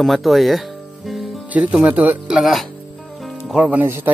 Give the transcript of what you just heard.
Tomato ye. Cherry tomato laga ghor banaise tai.